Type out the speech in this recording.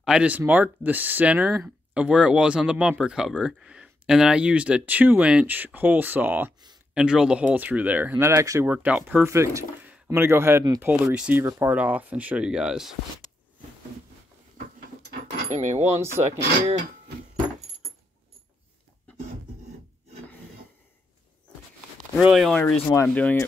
I just marked the center of where it was on the bumper cover, and then I used a 2-inch hole saw and drilled a hole through there, and that actually worked out perfect. I'm going to go ahead and pull the receiver part off and show you guys. Give me 1 second here. Really, the only reason why I'm doing it